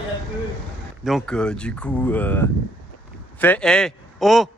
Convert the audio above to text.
Donc du coup, fais, hey, oh.